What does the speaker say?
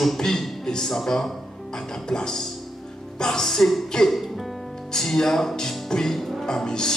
Éthiopie et Saba à ta place, parce que tu as du prix à mes yeux.